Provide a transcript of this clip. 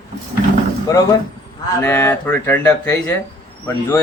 બરોબર? અને થોડી ઠંડક થઈ છે, પણ જો.